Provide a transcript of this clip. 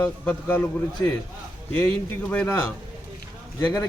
పథకాల గురించి ఏ ఇంటికి పోయినా జగన్.